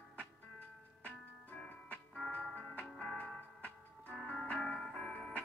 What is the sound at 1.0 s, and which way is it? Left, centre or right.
Music, left.